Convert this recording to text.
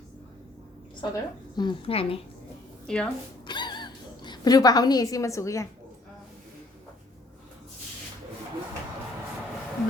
Is that it? อืมง่ายไหม Yeah. ไปดูปลาเขานี่สิมันสุกหรือยัง